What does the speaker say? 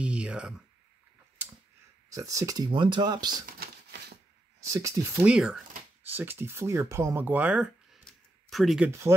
Is that 61 Topps? 60 Fleer. 60 Fleer Paul Maguire. Pretty good play.